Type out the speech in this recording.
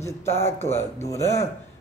De Tacla Duran.